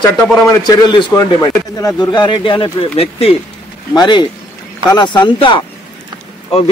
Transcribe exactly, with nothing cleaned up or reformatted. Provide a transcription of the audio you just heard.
చట్టపరమైన చర్యలు తీసుకోవాలని డిమాండ్. చెందిన దుర్గారెడ్డి అనే వ్యక్తి మరి తన సొంత.